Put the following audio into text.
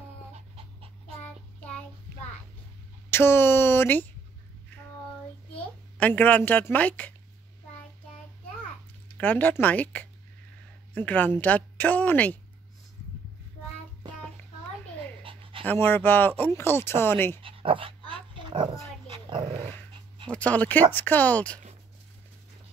Tony. And Grandad Mike. Grandad Mike and Grandad Tony. And what about Uncle Tony? What's all the kids called?